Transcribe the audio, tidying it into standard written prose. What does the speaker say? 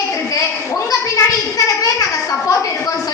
இருக்கு. உங்க பின்னாடி இத்தனை பேர் நாங்க சப்போர்ட் இருக்கோம்.